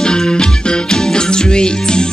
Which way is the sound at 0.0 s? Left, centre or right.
Left.